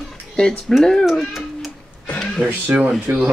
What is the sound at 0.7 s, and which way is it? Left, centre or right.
Speech, centre.